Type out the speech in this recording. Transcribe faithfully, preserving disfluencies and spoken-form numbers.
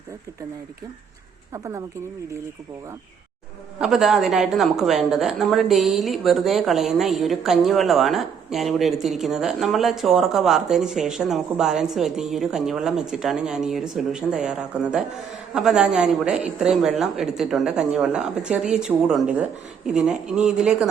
കിട്ടുന്നതായിരിക്കും. അപ്പം നമുക്കിനി വീഡിയോയിലേക്ക് പോകാം. അപ്പോൾ ഇതാ അതിനായിട്ട് നമുക്ക് വേണ്ടത് നമ്മൾ ഡെയിലി വെറുതെ കളയുന്ന ഈ ഒരു കഞ്ഞിവെള്ളമാണ് ഞാനിവിടെ എടുത്തിരിക്കുന്നത്. നമ്മൾ ചോറൊക്കെ വാർത്തതിന് ശേഷം നമുക്ക് ബാലൻസ് വരുന്ന ഈ ഒരു കഞ്ഞിവെള്ളം വെച്ചിട്ടാണ് ഞാൻ ഈ ഒരു സൊല്യൂഷൻ തയ്യാറാക്കുന്നത്. അപ്പോൾ അതാ ഞാനിവിടെ ഇത്രയും വെള്ളം എടുത്തിട്ടുണ്ട്, കഞ്ഞിവെള്ളം. അപ്പോൾ ചെറിയ ചൂടുണ്ട് ഇത് ഇതിന്. ഇനി ഇതിലേക്ക്.